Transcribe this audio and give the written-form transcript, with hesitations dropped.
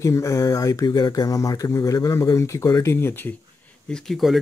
की IP वगैरह camera market में अवेलेबल है, मगर उनकी क्वालिटी नहीं अच्छी। इसकी क्वालिटी।